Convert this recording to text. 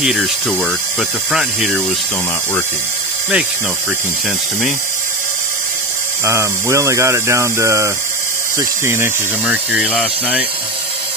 Heaters to work, but the front heater was still not working. Makes no freaking sense to me. We only got it down to 16 inches of mercury last night.